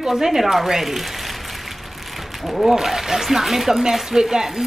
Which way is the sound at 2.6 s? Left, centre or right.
Centre.